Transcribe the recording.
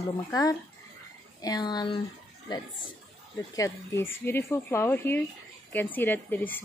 Belum mekar. And let's look at this beautiful flower here. You can see that there is